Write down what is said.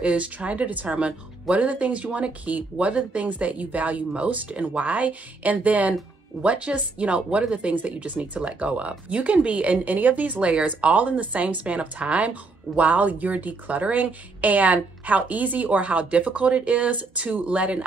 Is trying to determine what are the things you want to keep, what are the things that you value most and why, and then what are the things that you just need to let go of. You can be in any of these layers all in the same span of time while you're decluttering, and how easy or how difficult it is to let an